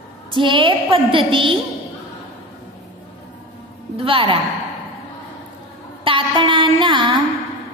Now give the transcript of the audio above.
જે પદ્ધતિ દ્વારા તાતણાના